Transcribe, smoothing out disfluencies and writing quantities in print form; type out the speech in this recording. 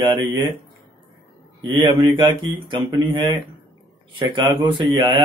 जा रही है। ये अमेरिका की कंपनी है, शिकागो से ये आया।